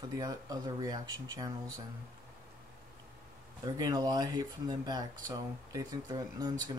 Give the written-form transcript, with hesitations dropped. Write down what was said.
For the other reaction channels, and they're getting a lot of hate from them back, so they think that none's gonna.